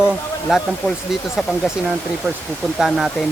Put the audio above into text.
Lahat ng falls dito sa Pangasinan Trippers pupuntahan natin.